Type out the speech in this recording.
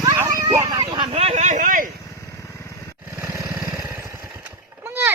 เอ้า พวกนั้นตุหัน เฮ้ย เฮ้ย เฮ้ย มึงเอิ้